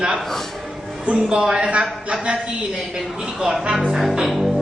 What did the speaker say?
ครับ คุณบอยนะครับ รับหน้าที่ในเป็นพิธีกรภาคภาษาอังกฤษ